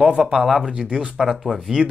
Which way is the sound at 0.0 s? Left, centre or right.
Right.